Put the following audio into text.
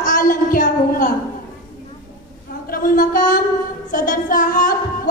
आलम क्या होगा। मोहतरमुल मकाम सदर साहब।